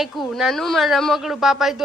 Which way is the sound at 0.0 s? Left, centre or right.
Centre.